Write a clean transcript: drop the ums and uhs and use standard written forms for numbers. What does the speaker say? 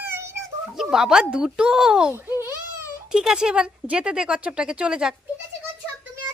কি বাবা, দুটো। ঠিক আছে, এবার যেতে দে কচ্ছপটাকে, চলে যাক। ঠিক আছে কচ্ছপ, তুমি।